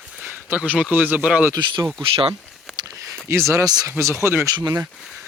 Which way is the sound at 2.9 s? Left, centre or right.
Right.